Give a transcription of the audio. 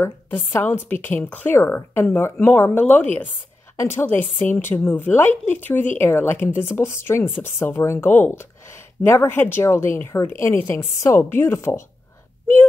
The sounds became clearer and more melodious, until they seemed to move lightly through the air like invisible strings of silver and gold. Never had Geraldine heard anything so beautiful.